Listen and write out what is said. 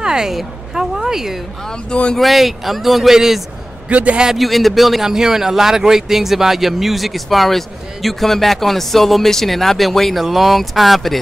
Hi, how are you? I'm doing great. I'm doing great. It is good to have you in the building. I'm hearing a lot of great things about your music as far as you coming back on a solo mission, and I've been waiting a long time for this.